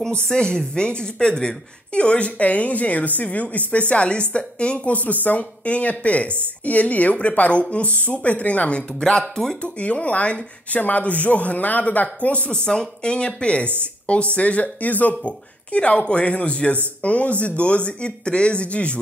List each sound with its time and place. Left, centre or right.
0.3 s speech: centre
12.6 s speech: left
15.7 s speech: left